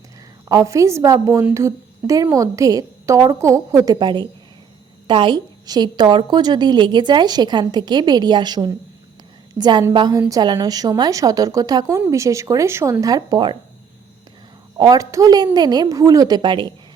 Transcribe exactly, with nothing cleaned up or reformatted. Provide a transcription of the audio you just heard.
Office বা বন্ধুদের মধ্যে তর্ক হতে পারে, তাই সেই তর্ক যদি লেগে যায় সেখান থেকে বেরিয়ে আসুন। যানবাহন চালানোর সময় সতর্ক থাকুন, বিশেষ করে সন্ধ্যার পর। অর্থ লেনদেনে ভুল হতে পারে।